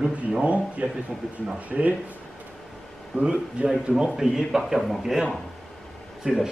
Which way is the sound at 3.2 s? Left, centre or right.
Centre.